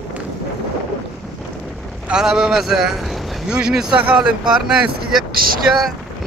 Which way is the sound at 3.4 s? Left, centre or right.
Centre.